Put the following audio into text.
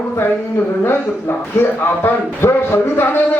ताईंनी निर्णय घेतला की आपण जो संविधानाने.